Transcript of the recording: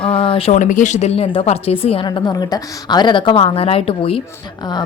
ഷോണിമിക്ക് ഷിതിലിന് എന്തോ പർച്ചേസ് ചെയ്യാനുണ്ടെന്ന് പറഞ്ഞിട്ട് അവരതൊക്കെ വാങ്ങാനായിട്ട് പോയി.